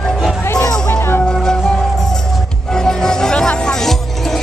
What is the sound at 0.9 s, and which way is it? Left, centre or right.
Music, left.